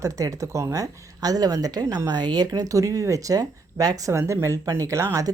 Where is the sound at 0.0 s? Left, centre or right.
Right.